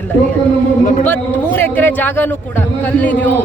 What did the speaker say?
23 ಎಕರೆ ಜಾಗನೂ ಕೂಡ ಕಲ್ಲಿದೆಯೋ.